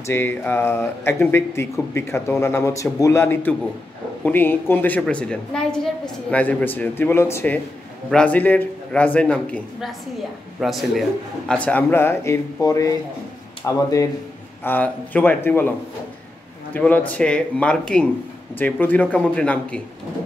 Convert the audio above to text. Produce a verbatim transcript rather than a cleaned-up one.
যে আহ, একজন ব্যক্তি খুব বিখ্যাত, ওনার নাম হচ্ছে বোলা টিনুবু, উনি কোন দেশের প্রেসিডেন্ট? নাইজেরিয়ার president. Niger president. তিনি বলে হচ্ছে ব্রাজিলের রাজধানীর নাম কি? ব্রাসিলিয়া। ব্রাসিলিয়া। আচ্ছা, আমরা এরপরে আমাদের জোবাইর, তুমি বলো, তুমি বলো হচ্ছে মার্কিন যে প্রতিরক্ষা মন্ত্রীর নাম কি?